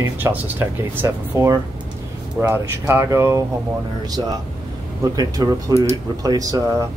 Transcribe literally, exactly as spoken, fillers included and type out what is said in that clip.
Chelsea's Tech eight seven four. We're out of Chicago. Homeowners uh, looking to repl- replace uh,